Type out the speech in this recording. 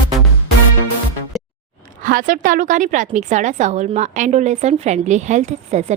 હાંસોટ તાલુકાની પ્રાથમિક શાળા સાહોલમાં એડોલેસન્ટ friendly health session.